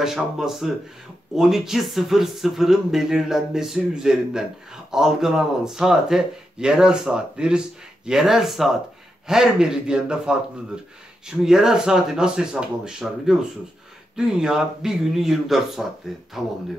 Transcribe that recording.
Yaşanması, 12.00'ın belirlenmesi üzerinden algılanan saate yerel saat deriz. Yerel saat her meridyende farklıdır. Şimdi yerel saati nasıl hesaplamışlar biliyor musunuz? Dünya bir günü 24 saatte tamamlıyor.